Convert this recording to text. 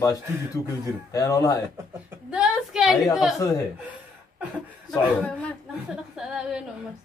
Baash tuugi tuu kala jirin khiyaanoolaha eh. Dooskani. Ayaga qabsada he, socdo. Dhaqso dhaqso, adaa weyn oo.